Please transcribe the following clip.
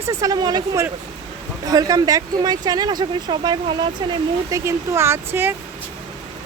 আসসালামু আলাইকুম, welcome back to my channel. আশা করি সবাই ভালো আছেন। এই মুহূর্তে কিন্তু আছে।